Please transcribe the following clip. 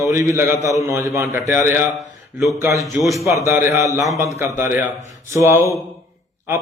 کھنوری وی لگاتار اوہ نوجوان ڈٹیا رہیا، لوکاں چ جوش بھردا رہیا، لام بند کردا رہیا۔ سو آؤ۔